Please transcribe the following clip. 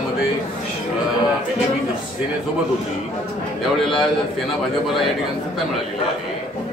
मध्ये बीजेपी सेनेसोबत होती, त्यावेळेला सेना भाजपला या ठिकाणी सत्ता मिळालेली आहे.